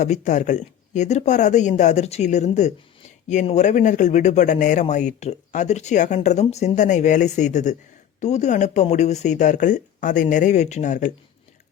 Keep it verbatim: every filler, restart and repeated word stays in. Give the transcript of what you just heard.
சபித்தார்கள். எதிர்பாராத இந்த அதிர்ச்சியிலிருந்து என் உறவினர்கள் விடுபட நேரமாயிற்று. அதிர்ச்சி அகன்றதும் சிந்தனை வேலை செய்தது. தூது அனுப்ப முடிவு செய்தார்கள். அதை நிறைவேற்றினார்கள்.